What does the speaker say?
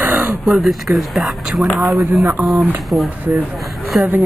Well, this goes back to when I was in the armed forces, serving.